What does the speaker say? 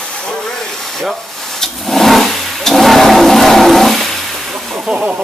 Are we ready? Yep.